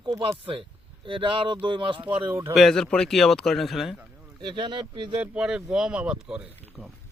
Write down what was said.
কোপাচ্ছে, এটা আরো 2 মাস পরে ওঠে। পেঁয়াজের পরে কি আবাদ করেন এখানে? এখানে পিজের পরে গম আবাদ করে। গম।